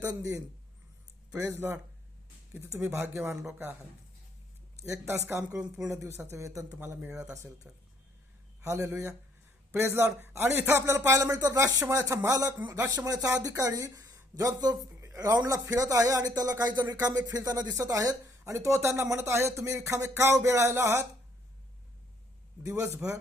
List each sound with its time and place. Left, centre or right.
1.3 s speech: right
5.4 s a woman's voice: centre
5.9 s speech: right
6.7 s speech: right
8.6 s speech: right
12.7 s speech: right
13.1 s speech: right
22.6 s speech: right